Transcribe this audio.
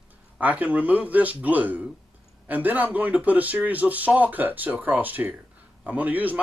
I can remove this glue, and then I'm going to put a series of Sawcuts across here. I'm going to use my